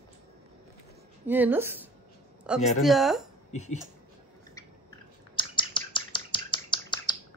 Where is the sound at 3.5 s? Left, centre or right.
Centre.